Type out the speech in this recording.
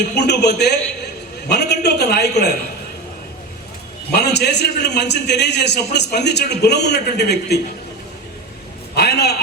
చెప్పుకుంటూ పోతే మనకంటూ ఒక నాయకుడు ఆయన. మనం చేసినటువంటి మంచిని తెలియజేసినప్పుడు స్పందించిన గుణం ఉన్నటువంటి వ్యక్తి ఆయన.